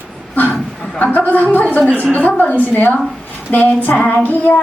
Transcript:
아까도 3번이셨는데 지금도 3번이시네요. 네, 자기야.